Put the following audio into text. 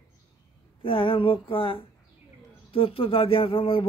তো এখন মোক কয়, তোর তো দাদি আমার।